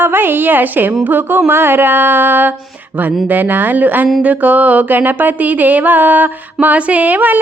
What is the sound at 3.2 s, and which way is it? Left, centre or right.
Music, right.